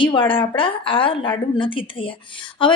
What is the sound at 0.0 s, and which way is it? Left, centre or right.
A woman's voice, centre.